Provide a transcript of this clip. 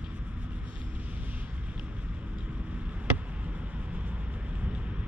(no speech)